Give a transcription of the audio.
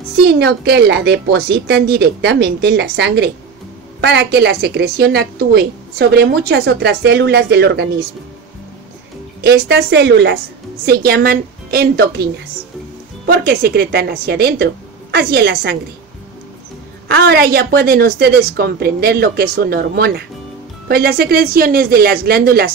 Sino que la depositan directamente en la sangre, para que la secreción actúe sobre muchas otras células del organismo. Estas células se llaman endocrinas, porque secretan hacia adentro, hacia la sangre. Ahora ya pueden ustedes comprender lo que es una hormona, pues las secreciones de las glándulas